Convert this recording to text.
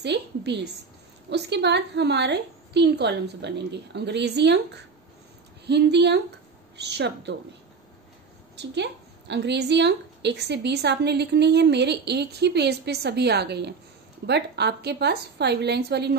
से 20। उसके बाद हमारे 3 कॉलम्स बनेंगे, अंग्रेजी अंक, हिंदी अंक, शब्दों में। ठीक है, अंग्रेजी अंक 1 से 20 आपने लिखनी है। मेरे एक ही पेज पे सभी आ गई हैं, बट आपके पास 5 लाइंस वाली।